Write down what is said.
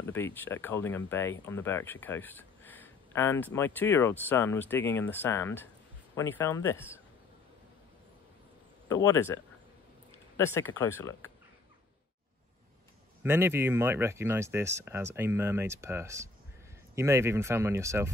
At the beach at Coldingham Bay on the Berwickshire coast, and my 2-year-old son was digging in the sand when he found this. But what is it? Let's take a closer look. Many of you might recognise this as a mermaid's purse. You may have even found one yourself.